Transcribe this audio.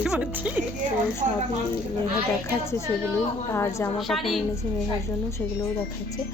তো সবই মেঘা দেখাচ্ছে সেগুলোই, আর জামা কাপড় এনেছে মেঘার জন্য সেগুলোও দেখাচ্ছে।